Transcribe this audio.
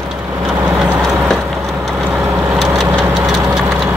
(no speech)